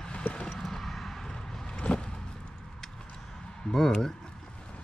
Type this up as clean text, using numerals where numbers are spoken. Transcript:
But